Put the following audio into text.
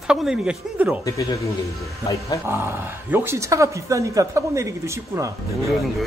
타고 내리기가 힘들어. 대표적인 게 이제 i8? 아, 역시 차가 비싸니까 타고 내리기도 쉽구나. 모르는 거예요?